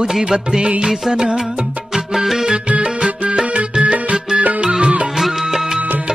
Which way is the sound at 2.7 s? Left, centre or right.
Right.